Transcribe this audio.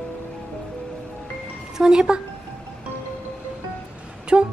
승환이 해봐. 종.